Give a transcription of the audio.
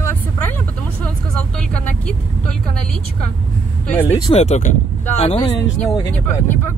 Все правильно, потому что он сказал только накид, только наличка. То есть наличная только? Да. А ну они же налоги не платят.